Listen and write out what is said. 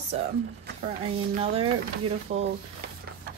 So for another beautiful